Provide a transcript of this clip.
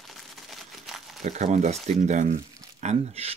Da kann man das Ding dann anstecken.